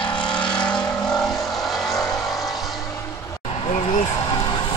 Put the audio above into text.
Arkadaş.